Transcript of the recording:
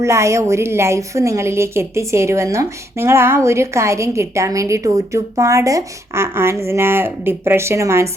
ആയ ഒരു ലൈഫ് നിങ്ങളിലേക്ക് എത്തിച്ചേരുമെന്നും നിങ്ങൾ ആ ഒരു കാര്യം കിട്ടാൻ വേണ്ടിയിട്ട് ഒരുപാട് ഡിപ്രഷനും.